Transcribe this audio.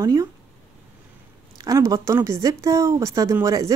أنا ببطنه بالزبده وبستخدم ورق زبدة.